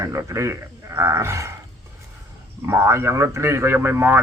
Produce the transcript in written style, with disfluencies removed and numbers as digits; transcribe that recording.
ลอตเตอรี่ มาอย่างลอตเตอรี่ก็ยังไม่มา